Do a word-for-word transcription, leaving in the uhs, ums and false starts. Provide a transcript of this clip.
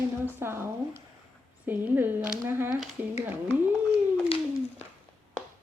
โนเสาร์ สีเหลืองนะคะ สีเหลืองนี่